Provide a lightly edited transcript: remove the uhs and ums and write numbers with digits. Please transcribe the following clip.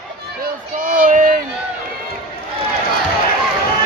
Still scoring.